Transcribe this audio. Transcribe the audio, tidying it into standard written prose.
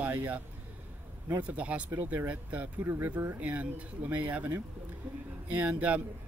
By north of the hospital, they're at the Poudre River and LeMay Avenue. And